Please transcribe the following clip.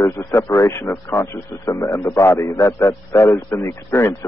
a separation of consciousness and the body. That has been the experience.